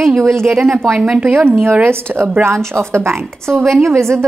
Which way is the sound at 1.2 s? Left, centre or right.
Right.